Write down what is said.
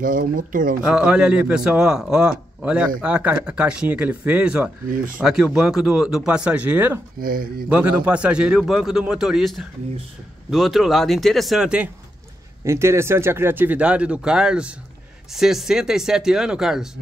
Já é o motorão. Olha ali, pessoal, ó, ó. Olha a caixinha que ele fez, ó. Isso. Aqui o banco do passageiro. É, banco do passageiro e o banco do motorista. Isso. Do outro lado. Interessante, hein? Interessante a criatividade do Carlos. 67 anos, Carlos.